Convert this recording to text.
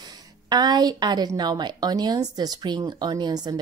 I added now my onions, the spring onions and the